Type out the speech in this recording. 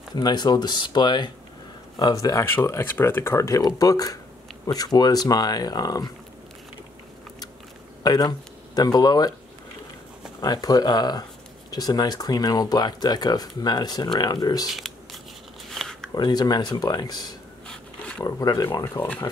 A nice little display of the actual Expert at the Card Table book, which was my item. Then below it, I put just a nice clean minimal black deck of Madison Rounders. Or these are Madison Blanks, or whatever they want to call them. I